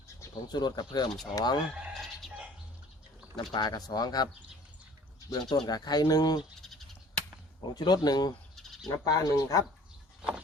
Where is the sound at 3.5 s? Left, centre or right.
Left.